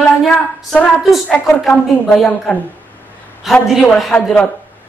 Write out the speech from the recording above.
Jumlahnya 100 ekor kambing, bayangkan. Hadirin wal hadirat.